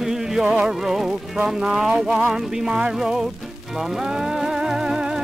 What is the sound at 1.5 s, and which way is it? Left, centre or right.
Music, centre.